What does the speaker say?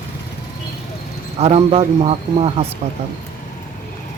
আরামবাগ মহকুমা হাসপাতাল।